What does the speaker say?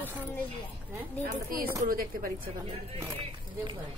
আমরা তো স্কুলও দেখতে পারি ইচ্ছা করলে।